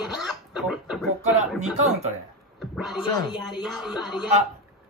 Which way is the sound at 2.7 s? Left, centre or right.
Centre.